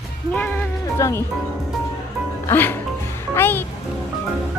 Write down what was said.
냐 표정이. 아, 아이.